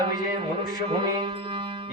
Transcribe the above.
विजय मनुष्यभूमी.